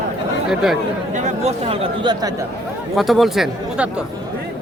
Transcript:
এটা একটা। কত বলছেন? 75।